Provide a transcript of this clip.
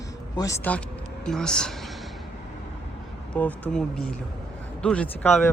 Ось так у нас по автомобілю. Дуже цікавий.